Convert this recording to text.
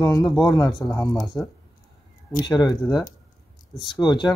Bor narsalar hammasi uy sharoitida. Skoch ham.